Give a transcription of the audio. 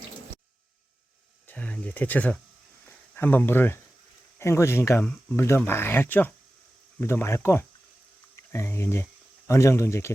자, 이제 데쳐서 한번 물을 헹궈 주니까 물도 맑죠? 물도 맑고, 예, 이게 이제 어느 정도 이제 이렇게.